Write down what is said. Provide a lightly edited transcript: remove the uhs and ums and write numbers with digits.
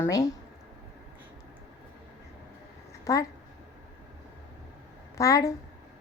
పాడు పాడు.